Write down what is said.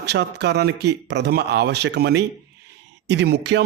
సాక్షాత్కారానికి ప్రథమ ఆవశ్యకమని, ఇది ముఖ్య.